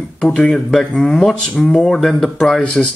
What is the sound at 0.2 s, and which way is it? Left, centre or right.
A man's voice, centre.